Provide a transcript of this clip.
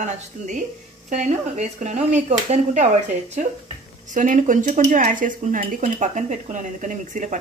నచ్చుతుంది. సో నేను వేసుకున్నాను, మీకు వద్దనుకుంటే అవాయిడ్ చేయొచ్చు. సో నేను కొంచెం కొంచెం యాడ్ చేసుకుంటున్నాను అండి, కొంచెం పక్కన పెట్టుకున్నాను ఎందుకంటే మిక్సీలో.